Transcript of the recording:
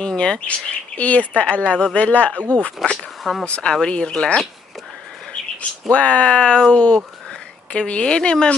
Niña. Y está al lado de la Wolfpack. Vamos a abrirla. ¡Wow! ¡Qué viene, mami!